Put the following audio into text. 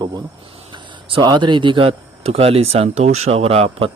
So ಆದರೆ ಇದೀಗ ತುಕಾಲಿ ಸಂತೋಷ್ ಅವರ.